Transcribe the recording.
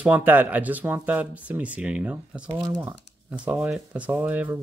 Want that. I just want that Simisear, you know? That's all I want. That's all I ever